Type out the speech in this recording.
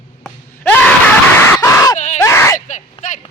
Sir.